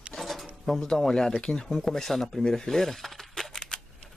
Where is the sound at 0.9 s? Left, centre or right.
Centre.